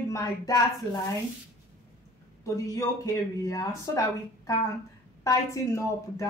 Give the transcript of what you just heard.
My dart line to the yoke area so that we can tighten up.